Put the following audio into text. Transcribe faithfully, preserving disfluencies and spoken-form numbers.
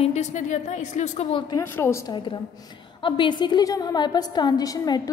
Scientist ने दिया था, इसलिए उसको बोलते हैं फ्रोस्ट डायग्राम। अब बेसिकली जो हमारे पास ट्रांजिशन मेटल।